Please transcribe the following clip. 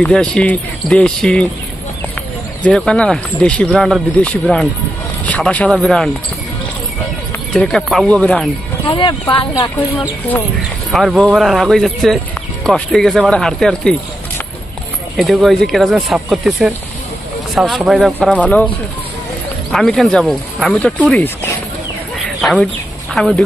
বিদেশি দেশি, যেরকম না দেশি ব্র্যান্ড আর বিদেশি ব্র্যান্ড, সাদা সাদা ব্র্যান্ড, যেরকম পাউয়া ব্র্যান্ড। আরে বাল রাখো আমার ফোন। আমার বউ বাড়া রাগ হয়ে যাচ্ছে, কষ্ট হয়ে গেছে বাড়া হাঁটতে হাঁটতে। এটুকু ওই যে কেরাজন সাফ করতেছে, সাফ সাফাই করা ভালো। আমি কেন যাবো, আমি তো ট্যুরিস্ট। আমি।